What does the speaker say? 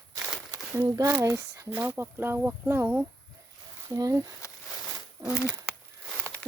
Yan guys, lawak-lawak na oh. Yan. Ah.